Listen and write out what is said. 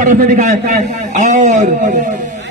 दिखाए और।